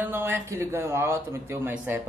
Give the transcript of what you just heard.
Não é aquele ganho alto, entendeu? Mas serve.